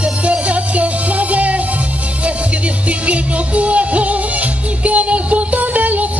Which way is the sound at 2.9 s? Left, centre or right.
Right.